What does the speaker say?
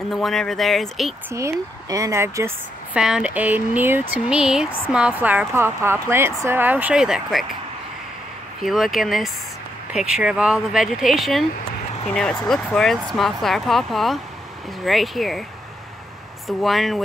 And the one over there is 18, and I've just found a new, to me, small flower pawpaw plant, so I will show you that quick. If you look in this picture of all the vegetation, if you know what to look for, the small flower pawpaw is right here. It's the one